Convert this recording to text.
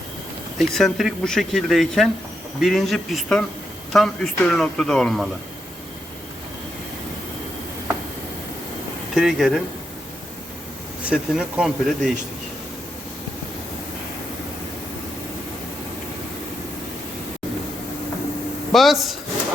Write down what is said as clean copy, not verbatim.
Eksentrik bu şekildeyken birinci piston tam üst ölü noktada olmalı. Trigger'in setini komple değiştik. Bas.